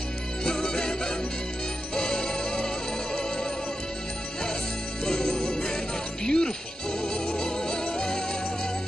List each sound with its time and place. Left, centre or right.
0.4 s music: centre
5.0 s music: centre